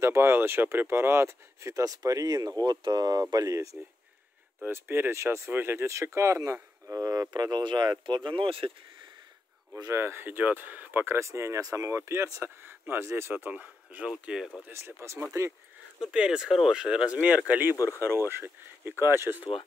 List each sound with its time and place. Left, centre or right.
0.0 s speech: right
3.8 s speech: centre
4.6 s speech: right
7.6 s speech: right
9.9 s speech: right
11.1 s speech: right; by 14.1 s centre
14.2 s speech: centre
14.7 s speech: right
16.0 s speech: centre
17.7 s speech: left
18.3 s speech: right